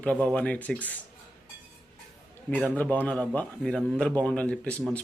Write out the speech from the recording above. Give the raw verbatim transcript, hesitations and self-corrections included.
Prabha one eight six. మీరందరూ బాగున్నారు అబ్బా, మీరందరూ బాగుండాలని చెప్పేసి మనసు.